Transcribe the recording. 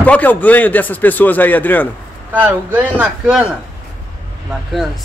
Qual que é o ganho dessas pessoas aí, Adriano? Cara, o ganho na cana,